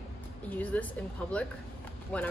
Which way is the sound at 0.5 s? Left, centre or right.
Centre.